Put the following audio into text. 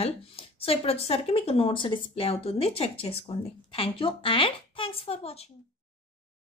So ఇప్పుడు వచ్చేసరికి మీకు నోట్స్ డిస్ప్లే అవుతుంది, చెక్ చేసుకోండి. Thank you and thanks for watching.